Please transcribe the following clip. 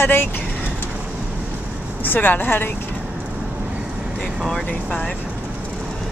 Headache. Still got a headache. Day 4, day 5.